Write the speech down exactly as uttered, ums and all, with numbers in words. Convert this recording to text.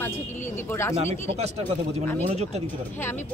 মাঝে বিলিয়ে দিব। না, আমি রাজনীতির ফোকাসটার কথা বলছি, মানে মনোযোগটা দিতে পারবেন। হ্যাঁ, আমি।